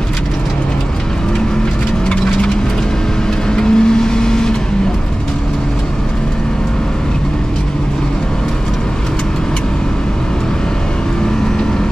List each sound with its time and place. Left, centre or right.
3.5 s vehicle: centre